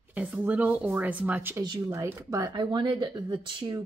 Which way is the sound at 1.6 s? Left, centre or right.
Right.